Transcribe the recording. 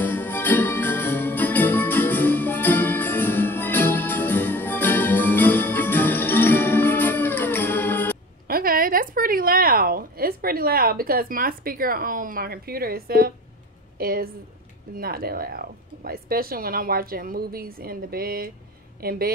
Okay, that's pretty loud. It's pretty loud because my speaker on my computer itself is not that loud. Like, especially when I'm watching movies in bed.